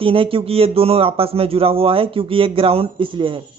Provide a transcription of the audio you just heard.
3 है क्योंकि ये दोनों आपस में जुड़ा हुआ है, क्योंकि ये ग्राउंड इसलिए है।